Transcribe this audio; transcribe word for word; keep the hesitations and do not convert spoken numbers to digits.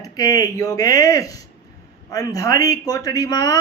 કે યોગેશ, અંધારી કોટડીમાં.